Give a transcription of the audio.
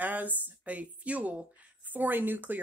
as a fuel for a nuclear